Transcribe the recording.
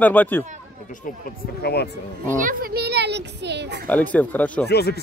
Норматив. Это чтобы подстраховаться. У меня фамилия Алексеев. Алексеев, хорошо. Все записал.